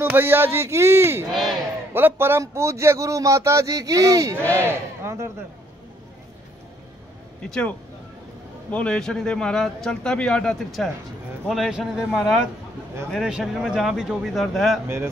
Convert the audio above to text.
भैया जी की, बोलो परम पूज्य गुरु माता जी की। हाँ दर्द है नीचे हो। बोले शनिदेव महाराज, चलता भी आडा तिरछा है। बोले शनिदेव महाराज, मेरे शरीर में जहाँ भी जो भी दर्द है। मेरे।